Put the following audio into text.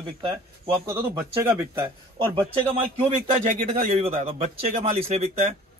बिकता है वो आपको बता दूं, बच्चे का बिकता है। और बच्चे का माल क्यों बिकता है जैकेट का, ये भी बताया था। बच्चे का माल इसलिए बिकता है।